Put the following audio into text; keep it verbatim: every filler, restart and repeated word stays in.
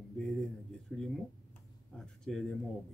Mbeera eno gye tulimu atuteeremu.